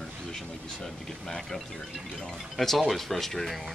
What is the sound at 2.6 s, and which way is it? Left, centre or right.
Speech, centre.